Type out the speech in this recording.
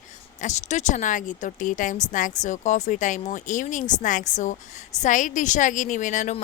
ಅಷ್ಟು ಚೆನ್ನಾಗಿತ್ತು. Tea time snacks, coffee time, evening snacks, side ಡಿಶಾಗಿ ನೀವೇನಾದ್ರು.